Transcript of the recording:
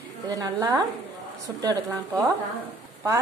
இதை நல்லா சுட்டு எடுக்கலாம். இப்போது.